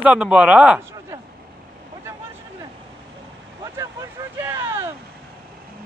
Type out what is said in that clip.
Kazandım bu ara ha. Hocam. Hocam görüşürüz. Hocam görüşürüz hocam.